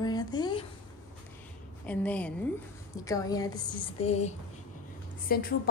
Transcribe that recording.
Out there. And then you go, yeah, this is the central.